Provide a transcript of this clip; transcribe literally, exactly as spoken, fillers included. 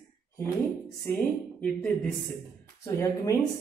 He, she, it, this. So egg means.